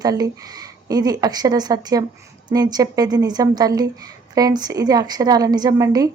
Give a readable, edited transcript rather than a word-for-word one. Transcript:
తల్లి. ఇది అక్షర సత్యం, నేను చెప్పేది నిజం తల్లి. ఫ్రెండ్స్, ఇది అక్షరాల నిజం అండి.